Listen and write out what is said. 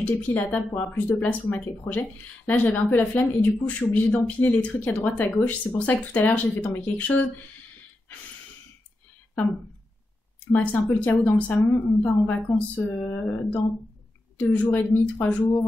Je déplie la table pour avoir plus de place pour mettre les projets. Là, j'avais un peu la flemme et du coup, je suis obligée d'empiler les trucs à droite à gauche. C'est pour ça que tout à l'heure, j'ai fait tomber quelque chose. Enfin bon. Bref, c'est un peu le chaos dans le salon. On part en vacances dans 2 jours et demi, 3 jours.